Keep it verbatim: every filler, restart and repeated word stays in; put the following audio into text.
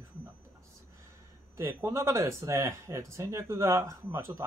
ふうになってます。で、この中でですね、えー、と戦略が、まあ、ちょっと